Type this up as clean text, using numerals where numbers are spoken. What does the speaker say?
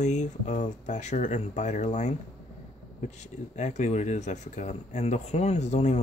Wave of Basher and Biter line, which is exactly what it is, I forgot. And the horns don't even